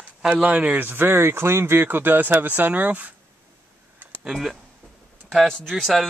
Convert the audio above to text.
Headliner is very clean. Vehicle does have a sunroof. And passenger side of